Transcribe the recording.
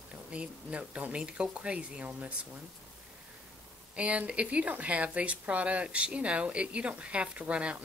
Don't need to go crazy on this one. And if you don't have these products, you know, you don't have to run out.